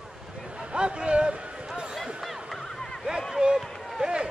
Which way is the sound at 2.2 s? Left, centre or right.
Centre.